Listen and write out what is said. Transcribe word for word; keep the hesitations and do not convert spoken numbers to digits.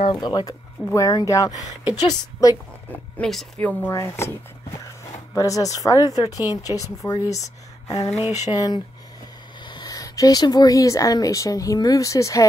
Are like wearing down. It just like makes it feel more antique. But it says Friday the thirteenth, Jason Voorhees animation. Jason Voorhees animation. He moves his head.